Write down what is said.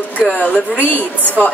Girl of Reeds for